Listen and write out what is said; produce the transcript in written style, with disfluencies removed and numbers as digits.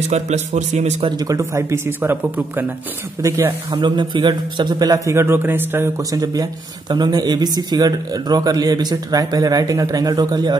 Square plus 4 CM square equal to 5 BC square आपको prove करना है। तो देखिए हम लोग ने फिगर सबसे पहला फिगर ड्रॉ करें इस तरह का क्वेश्चन जब भी है तो हम लोग ने ABC figure draw कर लिया, ABC पहले right angle triangle draw कर लिया। और